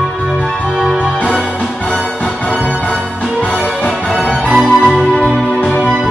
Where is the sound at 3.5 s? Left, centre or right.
Centre.